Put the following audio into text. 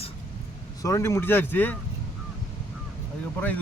சுரண்டி முடிச்சாச்சு. அதுக்கப்புறம் இது.